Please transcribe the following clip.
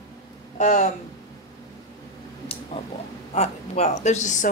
Oh boy. Well, there's just so